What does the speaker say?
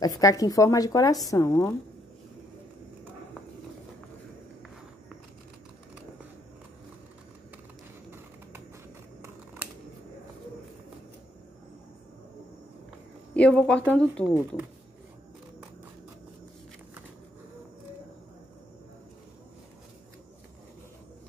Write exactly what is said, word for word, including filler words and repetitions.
Vai ficar aqui em forma de coração, ó. E eu vou cortando tudo.